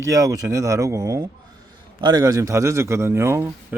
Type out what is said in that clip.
기하고 전혀 다르고 아래가 지금 다 젖었거든요.